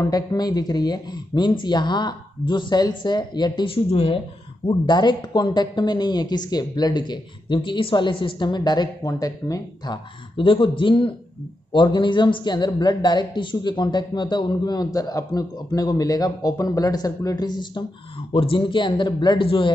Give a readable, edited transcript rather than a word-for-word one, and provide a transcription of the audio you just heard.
Contact में ही दिख रही है। मीन्स यहाँ जो सेल्स है या टिश्यू जो है वो डायरेक्ट कांटेक्ट में नहीं है किसके, ब्लड के, जबकि इस वाले सिस्टम में डायरेक्ट कांटेक्ट में था। तो देखो जिन ऑर्गेनिजम्स के अंदर blood direct tissue के कांटेक्ट में होता है उनमें अपने को मिलेगा open blood circulatory system, और जिनके अंदर ब्लड जो है।